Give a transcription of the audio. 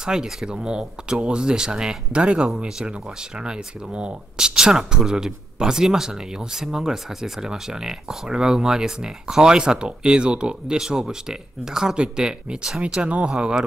いですけども、上手でしたね。誰が運営してるのかは知らないですけども、ちっちゃなプールでバズりましたね。4000万ぐらい再生されましたよね。これはうまいですね。可愛さと映像とで勝負して、だからといってめちゃめちゃノウハウがある。